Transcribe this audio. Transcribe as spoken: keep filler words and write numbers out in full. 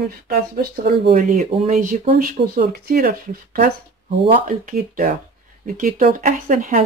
الفقاس باش تغلبوا عليه وما يجيكمش كسور كثيرة في الفقاس هو ال cutter. ال cutter أحسن حاجة.